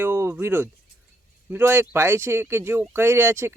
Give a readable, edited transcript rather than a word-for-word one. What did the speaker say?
વિરોધ. મિત્રો, એક ભાઈ છે કે જેઓ કહી રહ્યા છે.